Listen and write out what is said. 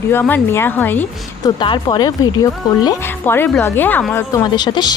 আমার নেওয়া হয়নি। তো তারপরে ভিডিও করলে পরের ব্লগে আমার তোমাদের সাথে।